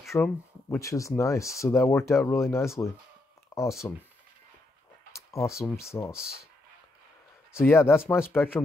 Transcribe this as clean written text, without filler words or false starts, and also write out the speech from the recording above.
Which is nice. So that worked out really nicely. Awesome. Awesome sauce. So yeah, that's my Specdrum.